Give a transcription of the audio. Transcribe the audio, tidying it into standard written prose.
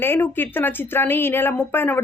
నేను కీర్తన చిత్రాన్ని ఈ నెల 30న.